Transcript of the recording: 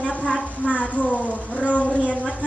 นภัทรมาโท โรงเรียนวัด